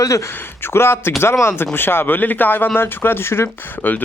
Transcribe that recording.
Öldü. Çukura attı. Güzel mantıkmış ha. Böylelikle hayvanları çukura düşürüp öldür.